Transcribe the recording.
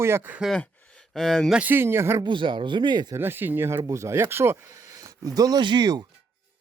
Як насіння гарбуза, розумієте? Насіння гарбуза. Якщо до ножів.